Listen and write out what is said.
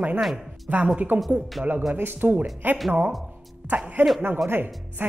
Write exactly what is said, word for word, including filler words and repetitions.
Máy này và một cái công cụ đó là giê ép ích hai để ép nó chạy hết hiệu năng có thể xem.